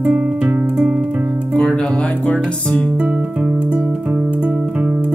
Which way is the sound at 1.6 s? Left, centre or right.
Centre.